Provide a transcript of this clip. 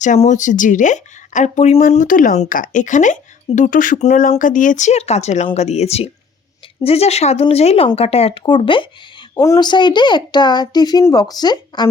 চামচ জিরে আর পরিমাণ মতো লঙ্কা। এখানে দুটো শুকনো লঙ্কা দিয়েছি আর কাঁচা লঙ্কা দিয়েছি। যে যা স্বাদ অনুযায়ী লঙ্কাটা অ্যাড করবে। অন্য সাইডে একটা টিফিন বক্সে আমি